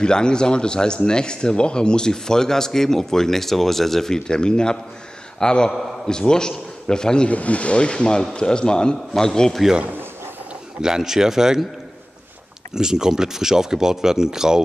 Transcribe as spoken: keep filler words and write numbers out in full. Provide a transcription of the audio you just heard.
Viel angesammelt, das heißt, nächste Woche muss ich Vollgas geben, obwohl ich nächste Woche sehr, sehr viele Termine habe. Aber ist wurscht, da fange ich mit euch mal zuerst mal an. Mal grob hier Lancia-Felgen. Müssen komplett frisch aufgebaut werden, grau.